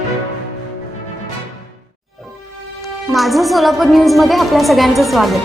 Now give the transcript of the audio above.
माझं सोलापूर न्यूजमध्ये आपल्या सगळ्यांचं स्वागत.